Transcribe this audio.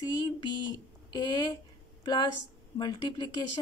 CBA plus multiplication.